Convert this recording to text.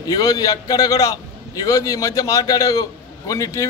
ఈరోజు ఎక్కడ కూడా ఈరోజు ఈ మధ్య మాట్లాడారు కొన్ని టీవీ.